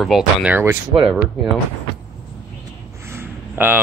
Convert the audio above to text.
Revolt on there, which whatever, you know.